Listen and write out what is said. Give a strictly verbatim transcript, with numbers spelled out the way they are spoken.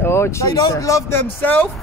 Oh, Jesus. They don't love themselves.